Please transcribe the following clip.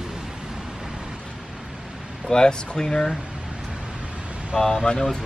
Glass cleaner. I know it's